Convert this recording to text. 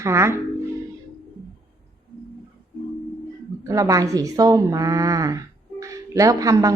คะ ก็ระบายสีส้มมา แล้วทำบ